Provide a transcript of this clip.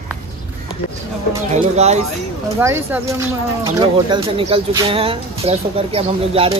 Hello guys, अभी हम लोग होटल से निकल चुके हैं फ्रेश होकर के। अब हम लोग जा रहे हैं।